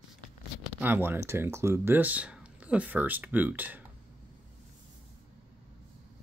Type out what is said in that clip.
I wanted to include this, the first boot.